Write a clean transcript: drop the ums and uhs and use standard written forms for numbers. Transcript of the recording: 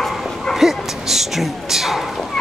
Pitt Street.